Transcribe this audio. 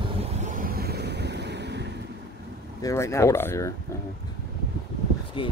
Yeah, right now. Cold out here. Skiing.